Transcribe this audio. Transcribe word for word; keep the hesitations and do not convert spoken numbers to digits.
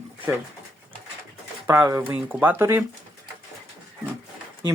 Ще справи в інкубаторі. Їм.